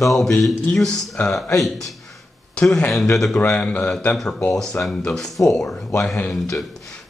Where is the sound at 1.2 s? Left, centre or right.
Left.